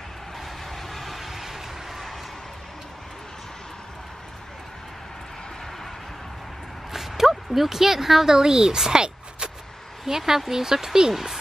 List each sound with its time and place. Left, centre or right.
0.8 s vehicle: centre
6.9 s a sound: centre
8.4 s speech: right
10.0 s speech: centre